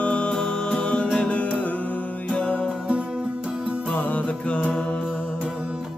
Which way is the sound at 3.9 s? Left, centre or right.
Left.